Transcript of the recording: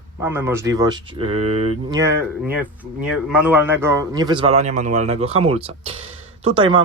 Mamy możliwość nie wyzwalania manualnego hamulca. Tutaj mamy.